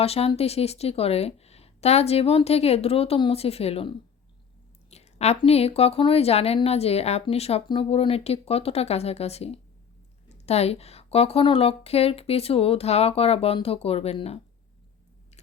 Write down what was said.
অশান্তি সৃষ্টি করে তা জীবন থেকে দ্রুত মুছে ফেলুন। আপনি কখনোই জানেন না যে আপনি স্বপ্ন পূরণের ঠিক কতটা কাছাকাছি। তাই কখনো লক্ষ্যের পিছু ধাওয়া করা বন্ধ করবেন না।